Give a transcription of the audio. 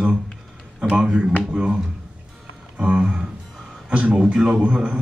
마음이 되게 무겁고요. 사실 뭐 웃기려고.